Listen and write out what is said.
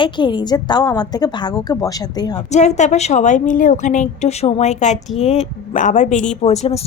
খেয়ে নিয়েছে, তাও আমার থেকে ভাগ ওকে বসাতেই হবে। যাই হোক, তারপর সবাই মিলে ওখানে একটু সময় কাটিয়ে আবার বেরিয়ে পড়েছিলাম।